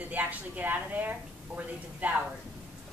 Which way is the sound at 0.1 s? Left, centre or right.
Right.